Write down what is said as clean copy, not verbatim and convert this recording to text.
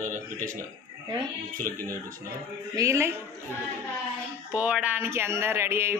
పెట్టేసిన బుక్స్ల కింద పెట్టేసిన. మిగిలిన పోవడానికి అందరు రెడీ.